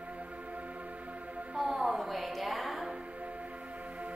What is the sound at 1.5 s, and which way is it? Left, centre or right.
Music, centre.